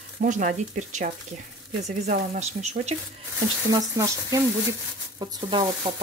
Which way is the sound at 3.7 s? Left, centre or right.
Centre.